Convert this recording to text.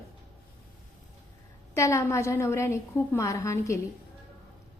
त्याला माझ्या नवऱ्याने खूप मारहाण केली.